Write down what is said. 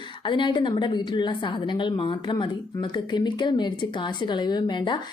അതിനായിട്ട് നമ്മുടെ വീട്ടിലുള്ള സാധനങ്ങൾ മാത്രം മതി. നമുക്ക് കെമിക്കൽ മേടിച്ച് കാശ് കളയുകയും വേണ്ട.